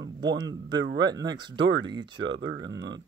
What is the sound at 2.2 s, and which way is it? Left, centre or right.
Speech, right.